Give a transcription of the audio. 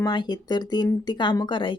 आहेत तर ती ती कामं करायची.